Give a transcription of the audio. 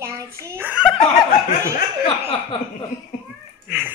两只。